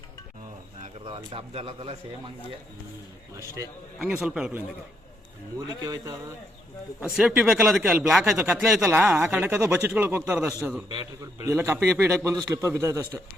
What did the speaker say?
ನಾಗರದ ಅಲ್ಲಿ ಡಬ್ದಲ್ಲದಲ್ಲ ಸೇಮ್ ಹಂಗೆ. ಅಷ್ಟೇ. ಹಂಗೆ ಸ್ವಲ್ಪ ಹೇಳ್ಕೊಳ್ಳಿ ನಿಮಗೆ. ಮೂಲಿಕೆ ಹೋಯ್ತಾವ. ಅದು ಸೇಫ್ಟಿ ಬೇಕಲ್ಲ ಅದಕ್ಕೆ. ಅಲ್ಲಿ ಬ್ಲಾಕ್ ಆಯ್ತು, ಕತ್ಲೆ ಆಯ್ತಲ್ಲ, ಆ ಕಾರಣಕ್ಕೆ ಅದು ಬಚ್ಚಿಟ್ಕೊಳಕ್ ಹೋಗ್ತಾ ಇರೋದು ಅಷ್ಟೇ ಅದು. ಬ್ಯಾಟ್ರಿ ಕೂಡ. ಎಲ್ಲ ಕಪ್ಪಿ ಗಿಪ್ಪಿ ಇಡಕ್ಕೆ ಬಂದು ಸ್ಲಿಪ್ಪ ಬಿದ್ದಾಯ್ತು ಅಷ್ಟೇ.